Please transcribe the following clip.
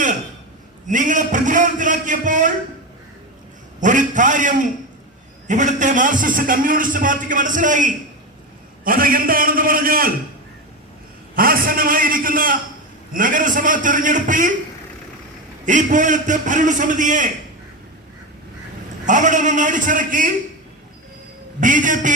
നിങ്ങളെ പ്രതിരോധത്തിലാക്കിയപ്പോൾ ഒരു കാര്യം ഇവിടുത്തെ മാർക്സിസ്റ്റ് കമ്മ്യൂണിസ്റ്റ് പാർട്ടിക്ക് മനസ്സിലായി. അത് എന്താണെന്ന് പറഞ്ഞാൽ, ആസന്നമായിരിക്കുന്ന നഗരസഭാ തെരഞ്ഞെടുപ്പിൽ ഇപ്പോഴത്തെ ഭരണസമിതിയെ അവിടെ നിന്ന് അടിച്ചിറക്കി ബിജെപി.